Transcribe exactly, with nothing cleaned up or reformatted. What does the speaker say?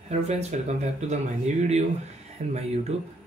Hello friends, welcome back to the my new video and my YouTube.